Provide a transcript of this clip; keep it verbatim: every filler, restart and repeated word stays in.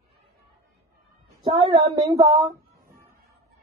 摘人民防。